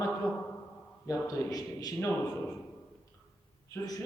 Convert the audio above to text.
Yok. Yaptığı işte, işi ne olursa olsun. Sözü şu.